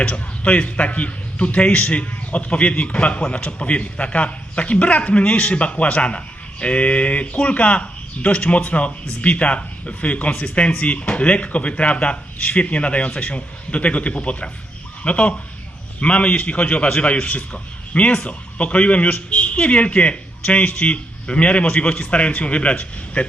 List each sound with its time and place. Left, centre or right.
0.0 s a man's voice: left